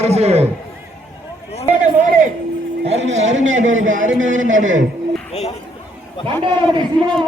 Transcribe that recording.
அருமை அருமையா போகுது, அருமையான மாடு. பண்டாரப்பட்டி சிவா.